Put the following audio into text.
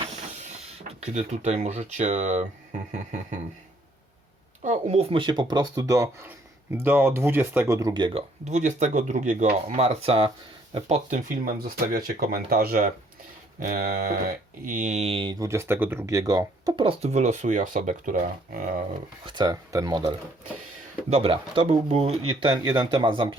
Kiedy tutaj możecie. No, umówmy się po prostu do 22. 22 marca pod tym filmem zostawiacie komentarze i 22 po prostu wylosuję osobę, która chce ten model. Dobra, to był ten jeden temat zamknięty.